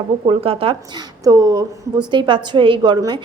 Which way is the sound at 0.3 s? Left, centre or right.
Right.